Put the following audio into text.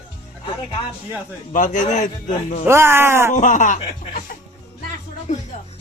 বাদ জন্য। না, ছোট করে দাও।